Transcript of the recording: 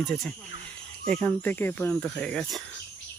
এসেছে, এখান থেকে এ পর্যন্ত হয়ে গেছে।